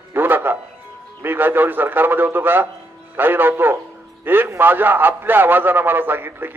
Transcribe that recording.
घेऊ नका. मी काय त्यावेळी सरकारमध्ये होतो का? काही नव्हतो. एक माझ्या आतल्या आवाजानं मला सांगितलं की.